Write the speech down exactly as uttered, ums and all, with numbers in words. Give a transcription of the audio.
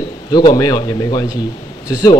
如果没有也没关系，只是我。